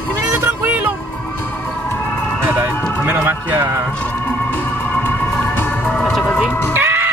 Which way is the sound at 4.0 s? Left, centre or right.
Left.